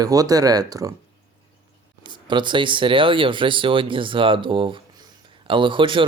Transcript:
Пригоди ретро. Про цей серіал я вже сьогодні згадував, але хочу.